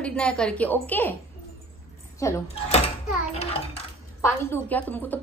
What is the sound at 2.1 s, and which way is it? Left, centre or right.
A woman's voice, centre.